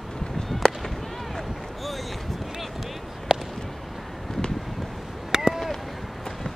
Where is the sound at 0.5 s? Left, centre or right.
Centre.